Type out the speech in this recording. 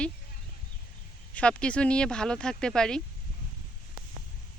সব কিছু নিয়ে ভালো থাকতে পারি।